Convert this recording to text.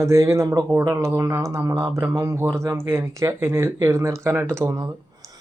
ദേവി നമ്മുടെ കൂടെ ഉള്ളതുകൊണ്ടാണ് നമ്മൾ ആ ബ്രഹ്മമുഹൂർത്തം നമുക്ക് എഴുന്നേൽക്കാനായിട്ട് തോന്നുന്നത്.